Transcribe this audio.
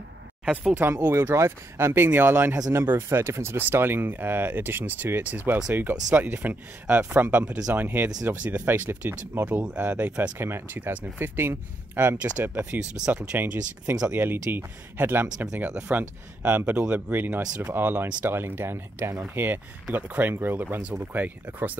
Has full-time all-wheel drive, and being the R-Line has a number of different sort of styling additions to it as well. So you've got a slightly different front bumper design here. This is obviously the facelifted model. They first came out in 2015. Just a few sort of subtle changes, things like the LED headlamps and everything at the front, but all the really nice sort of R-Line styling down on here. You've got the chrome grille that runs all the way across the